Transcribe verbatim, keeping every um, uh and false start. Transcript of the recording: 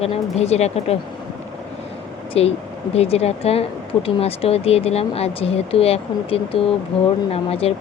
ভেজে রাখাটা সেই ভেজে রাখা পুঁটি মাছটাও দিয়ে দিলাম। আর যেহেতু এখন কিন্তু ভোর নামাজের।